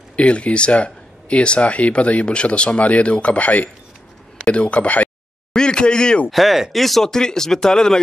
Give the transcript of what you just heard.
Ehelkiisa iyo saaxiibada iyo bulshada Soomaaliyeed ee uu ka baxay. Wiilkaygiiow. Hee. Ii soo tiri isbitaallada.